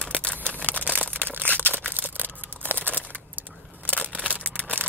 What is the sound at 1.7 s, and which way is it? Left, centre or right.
Single-lens reflex camera, left.